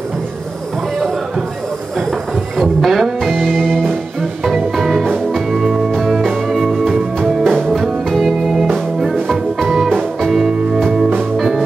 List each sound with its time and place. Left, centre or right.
2.5 s music: centre
3.5 s music: centre
4.7 s music: centre